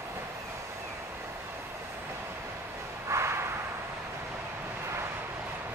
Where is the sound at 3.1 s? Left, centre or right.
Right.